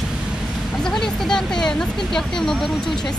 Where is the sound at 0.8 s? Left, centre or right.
Centre.